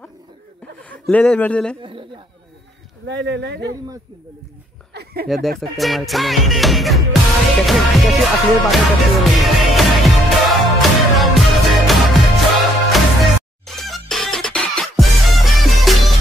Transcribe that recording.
ले ले फिर से ले ले ले ले। ये देख सकते हैं हमारे कैमरा कैसे कैसे अश्लील बातें करते हैं।